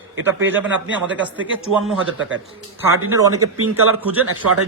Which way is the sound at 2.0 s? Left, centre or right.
Right.